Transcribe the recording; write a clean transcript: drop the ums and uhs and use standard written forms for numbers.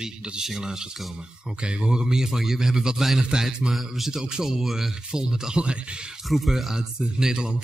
Dat de single uit gaat komen. Oké, we horen meer van je. We hebben wat weinig tijd, maar we zitten ook zo vol met allerlei groepen uit Nederland.